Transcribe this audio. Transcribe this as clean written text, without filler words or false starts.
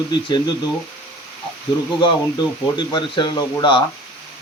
చెందుతూ చురుకుగా ఉంటూ పోటీ పరీక్షలలో కూడా.